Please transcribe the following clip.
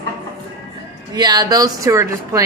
Yeah, those two are just playing.